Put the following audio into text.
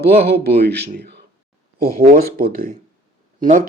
Благо ближніх. Господи, навчи.